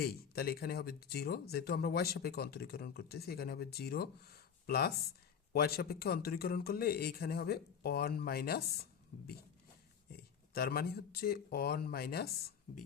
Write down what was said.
এই তাহলে এখানে হবে জিরো, যেহেতু আমরা ওয়াই সাপেক্ষে অন্তরীকরণ করতেছি, এখানে হবে zero plus Y সাপেক্ষে অন্তরীকরণ করলে এইখানে হবে one minus B. এই তার মানে হচ্ছে one minus B.